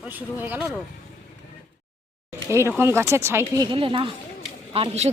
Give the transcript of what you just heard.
শুরু হয়ে গেল রোগ। এইরকম গাছের ছাই পেয়ে গেলে না আর কিছু।